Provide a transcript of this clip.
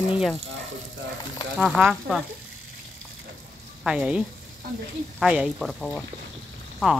Niña. Ajá. Ahí, ahí. Ahí, ahí, por favor.